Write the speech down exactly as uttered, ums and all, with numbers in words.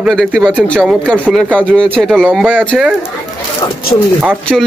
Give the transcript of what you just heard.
আপনারা দেখতে পাচ্ছেন চমৎকার ফুলের কাজ রয়েছে। এটা লম্বায় আছে আটচল্লিশ।